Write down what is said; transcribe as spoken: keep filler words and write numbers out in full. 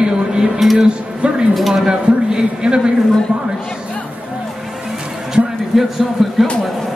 It is thirty-one thirty-eight Innovator Robotics trying to get something going.